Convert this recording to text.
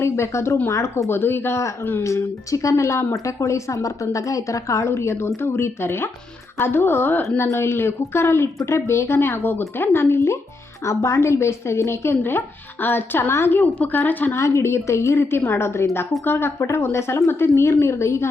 ಬೇಕಾದರೂ ಮಾಡ್ಕೋಬೋದು. ಈಗ ಚಿಕನ್ನೆಲ್ಲ ಮೊಟ್ಟೆ ಕೋಳಿ ಸಾಂಬಾರು ತಂದಾಗ ಈ ಥರ ಕಾಳು ಹುರಿಯೋದು ಅಂತ ಹುರಿತಾರೆ. ಅದು ನಾನು ಇಲ್ಲಿ ಕುಕ್ಕರಲ್ಲಿ ಇಟ್ಬಿಟ್ರೆ ಬೇಗನೆ ಆಗೋಗುತ್ತೆ. ನಾನಿಲ್ಲಿ ಬಾಣಲಿಲಿ ಬೇಯಿಸ್ತಾ ಇದ್ದೀನಿ, ಏಕೆಂದರೆ ಚೆನ್ನಾಗಿ ಉಪ್ಪು ಖಾರ ಚೆನ್ನಾಗಿ ಹಿಡಿಯುತ್ತೆ ಈ ರೀತಿ ಮಾಡೋದ್ರಿಂದ. ಕುಕ್ಕರ್ಗೆ ಹಾಕ್ಬಿಟ್ರೆ ಒಂದೇ ಸಲ ಮತ್ತು ನೀರು ನೀರ್ದು ಈಗ.